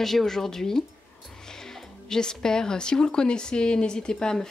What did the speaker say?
Aujourd'hui. J'espère, si vous le connaissez, n'hésitez pas à me